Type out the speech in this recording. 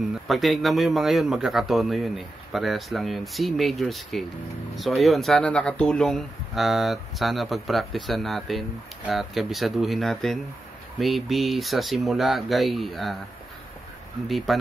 Pag tinignan mo yung mga yun, magkakatono yun eh. Parehas lang yun. C major scale. So ayun, sana nakatulong at sana pagpraktisan natin at kabisaduhin natin. Maybe sa simula, guy, hindi pa.